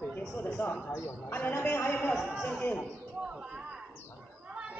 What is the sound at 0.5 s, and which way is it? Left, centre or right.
Speech, left.